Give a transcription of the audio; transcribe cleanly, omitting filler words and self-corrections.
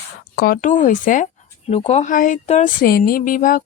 কটো হৈছে লোকসাহিত্যৰ শ্ৰেণী বিভাগ।